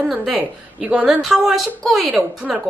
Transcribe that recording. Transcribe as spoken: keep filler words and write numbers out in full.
했는데 이거는 사월 십구일에 오픈할 거.